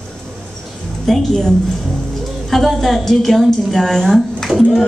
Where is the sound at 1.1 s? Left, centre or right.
Centre.